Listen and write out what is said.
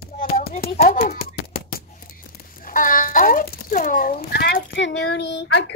No, that would be fun. Also, I like Tanuni. I